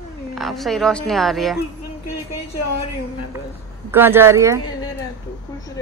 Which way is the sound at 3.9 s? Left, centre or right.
Centre.